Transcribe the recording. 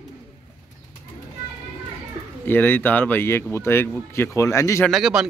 ये रही तार भाई, ये कबूतर एक ये खोल इंजी ਛੱਡਣਾ ਕਿ ਬੰਨ੍ਹ।